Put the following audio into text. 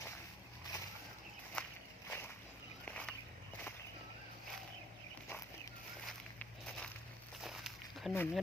ขนุน